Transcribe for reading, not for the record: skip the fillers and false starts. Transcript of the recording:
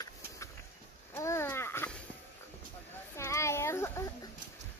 Tayo.